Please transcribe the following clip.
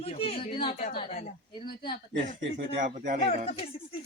244. 244 kilometre.